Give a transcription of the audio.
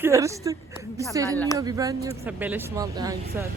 Yarıştık. Bir Selin yiyor, bir ben yiyorum. Sen beleş mal yani güzel.